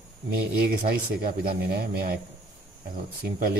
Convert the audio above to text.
මේ A ගේ size එක අපි දන්නේ නැහැ. මෙයා සිම්පල්.